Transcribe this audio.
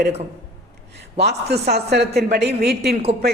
பெருகும். வாஸ்து சாஸ்திரத்தின்படி வீட்டின் குப்பை.